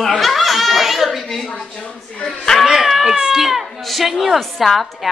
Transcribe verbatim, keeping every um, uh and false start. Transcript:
Excuse, shouldn't you have stopped?